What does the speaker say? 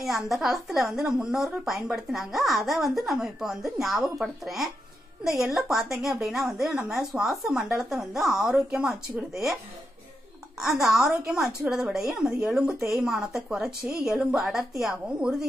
அந்த காலத்தில் வந்து நம்ம முன்னோர்கள் பயன்படுத்தினாங்க. அதை வந்து நம்ம இப்போ வந்து ஞாபகப்படுத்துகிறேன். இந்த எள்ளை பார்த்தீங்க அப்படின்னா வந்து நம்ம சுவாச மண்டலத்தை வந்து ஆரோக்கியமாக வச்சுக்கிடுது. அந்த ஆரோக்கியமாக வச்சுக்கிறத விட நமது எலும்பு தேய்மானத்தை குறைச்சி எலும்பு அடர்த்தியாகவும் உறுதி.